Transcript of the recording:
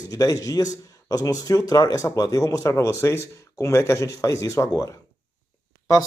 De 10 dias, nós vamos filtrar essa planta. E eu vou mostrar para vocês como é que a gente faz isso agora.